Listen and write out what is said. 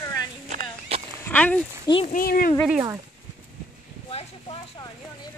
Around, you can go. Me and him videoing. Why is your flash on? You don't need